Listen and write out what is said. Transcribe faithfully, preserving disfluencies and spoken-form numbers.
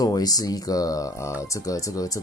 作为是一个呃这个这个这。